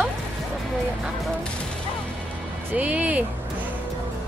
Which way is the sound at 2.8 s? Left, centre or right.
Right.